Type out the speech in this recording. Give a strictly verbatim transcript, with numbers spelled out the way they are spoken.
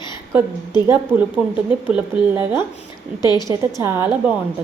కొద్దిగా పులుపు ఉంటుంది, పుల్ల పుల్లగా టేస్ట్ అయితే చాలా బాగుంటుంది.